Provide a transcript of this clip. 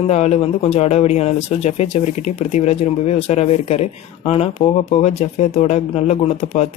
ஆள் வந்து கொஞ்சம் அடாவடியான ஆள். ஸோ ஜஃபேத் ஜவர்கிட்டயும் பிருத்திவிராஜ் ரொம்பவே உஷாராகவே இருக்கார். ஆனால் போக போக ஜஃபேத்தோட நல்ல குணத்தை பார்த்து